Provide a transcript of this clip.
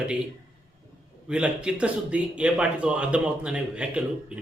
వీళ్ళ చిత్తశుద్ధి ఏ పార్టీతో అర్థమవుతుందనే వ్యాఖ్యలు.